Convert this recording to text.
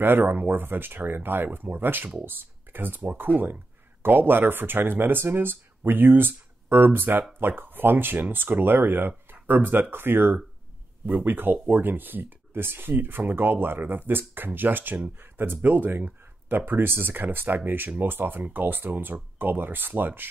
Better on more of a vegetarian diet with more vegetables because it's more cooling. Gallbladder for Chinese medicine is we use herbs that, like huangqin, scutellaria, herbs that clear what we call organ heat. This heat from the gallbladder, that this congestion that's building that produces a kind of stagnation, most often gallstones or gallbladder sludge.